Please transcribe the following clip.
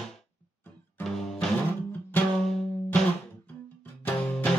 (no speech)